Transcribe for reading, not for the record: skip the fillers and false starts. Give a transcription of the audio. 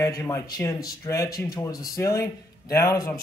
Imagine my chin stretching towards the ceiling, down as I'm